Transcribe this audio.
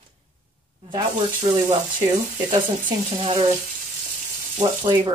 That works really well too. It doesn't seem to matter what flavor.